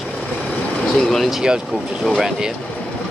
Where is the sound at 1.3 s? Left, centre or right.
Centre.